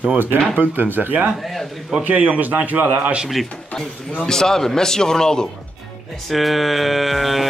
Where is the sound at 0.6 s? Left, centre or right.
Right.